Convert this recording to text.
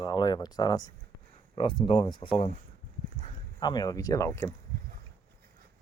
Zaolejować zaraz prostym domowym sposobem, a mianowicie wałkiem.